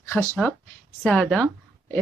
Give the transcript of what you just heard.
خشب سادة.